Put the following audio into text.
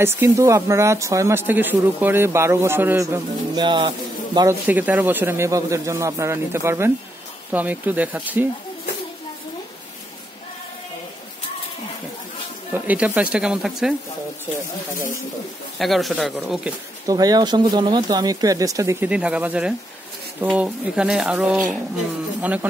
Price কিন্তু আপনারা 6 মাস থেকে শুরু করে 12 বছরের, 12 থেকে 13 বছরের মেয়ে বাবুদের জন্য আপনারা নিতে পারবেন। তো আমি একটু দেখাচ্ছি। তো এটা প্রাইসটা কেমন থাকছে? 1100 টাকা করে। ওকে, তো ভাইয়া অসংখ্য ধন্যবাদ। তো আমি একটু অ্যাড্রেসটা দেখিয়ে দিই ঢাকা বাজারে। তো এখানে আরো অনেক।